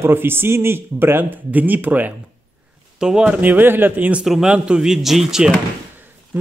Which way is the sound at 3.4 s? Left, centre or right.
Right.